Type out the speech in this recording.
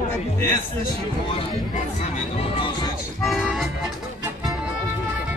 Jesteśmy młodzi, chcemy długo żyć.